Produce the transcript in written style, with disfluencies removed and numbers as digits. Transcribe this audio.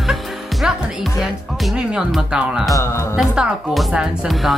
没有，可能以前频率没有那么高啦，但是到了国三升高。